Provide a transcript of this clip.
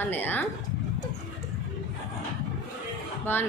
బాగున్నాయా? బాగున్నాయా?